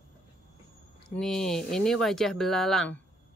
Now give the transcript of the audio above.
Nih, ini wajah belalang.